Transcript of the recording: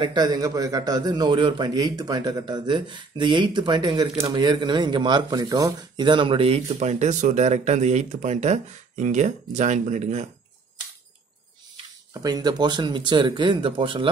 கரெக்டாக அது எங்கே போய் கட் ஆகுது? இன்னும் ஒரே ஒரு பாயிண்ட், எயித்து பாயிண்ட்டை கட் ஆகுது. இந்த எயித்து பாயிண்ட் எங்கே இருக்குது? நம்ம ஏற்கனவே இங்கே மார்க் பண்ணிட்டோம். இதான் நம்மளோட eighth point. So டேரெக்டாக இந்த எயித்து பாயிண்ட்டை இங்கே ஜாயின் பண்ணிவிடுங்க. அப்போ இந்த போர்ஷன் மிச்சம் இருக்குது. இந்த போர்ஷனில்.